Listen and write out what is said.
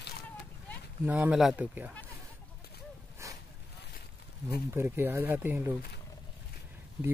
ना मिला तो क्या, घूम फिर के आ जाते हैं लोग।